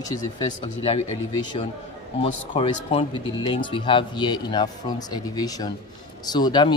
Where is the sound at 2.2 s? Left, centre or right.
Left.